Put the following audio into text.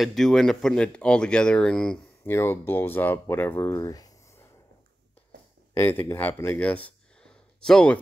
I do end up putting it all together and, you know, it blows up, whatever. Anything can happen, I guess. So if